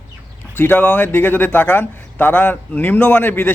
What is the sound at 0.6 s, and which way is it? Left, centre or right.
Speech, left.